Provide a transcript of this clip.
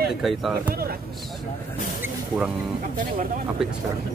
Liga Italia kurang apik sekarang.